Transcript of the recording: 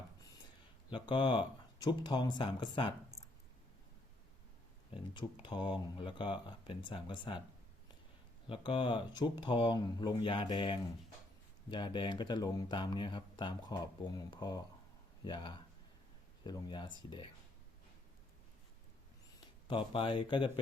แล้วก็ชุบทองสามกษัตริย์ เป็นชุบทองแล้วก็เป็นสามกษัตริย์ แล้วก็ชุบทองลงยาแดง ยาแดงก็จะลงตามนี้ครับ ตามขอบองค์หลวงพ่อ ยา จะลงยาสีแดง ต่อไปก็จะเป็น